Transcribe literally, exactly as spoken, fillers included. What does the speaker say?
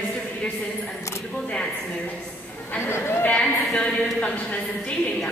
Mister Peterson's unbeatable dance moves and the band's ability to function as a dating network.